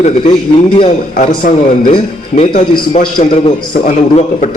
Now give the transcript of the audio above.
இந்திய அரசாங்கம் வந்து நேதாஜி சுபாஷ் சந்திரபோஸ் உருவாக்கப்பட்ட.